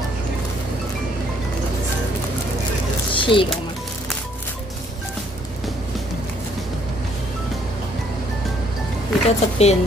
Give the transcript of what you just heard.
ฉีกออกมา นี่ก็จะเป็น